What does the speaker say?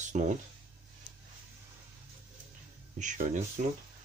Снуд. Еще один снуд.